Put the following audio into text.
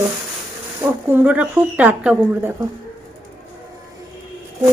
ও কুমড়োটা খুব টাটকা কুমড়ো, দেখো।